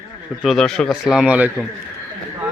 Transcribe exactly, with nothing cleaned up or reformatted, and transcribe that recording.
সুপ্রিয় দর্শক, আসসালামু আলাইকুম।